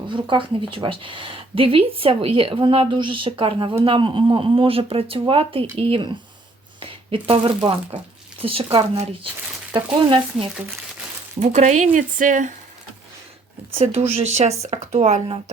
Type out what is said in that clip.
В руках не відчуваєш. Дивіться, вона дуже шикарна. Вона може працювати і від павербанка. Це шикарна річ. Такої у нас нету. В Україні це дуже зараз актуально.